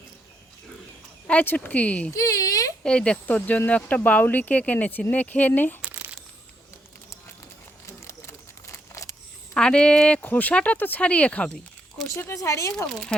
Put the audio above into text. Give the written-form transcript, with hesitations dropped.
এই ছুটকি, কি? এই দেখ তোর জন্য একটা বাউলি কেক এনেছি, নে খেয়ে নে। আরে খোসাটা তো ছাড়িয়ে খাবি। খোসাটা ছাড়িয়ে খাবো? হ্যাঁ।